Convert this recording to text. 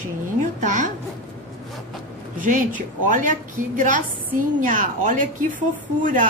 Tá? Gente, olha que gracinha, olha que fofura.